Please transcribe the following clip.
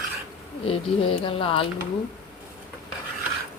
Ready হয়ে গেল আলু।